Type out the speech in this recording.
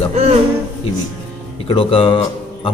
ఇవి ఇక్కడ ఒక.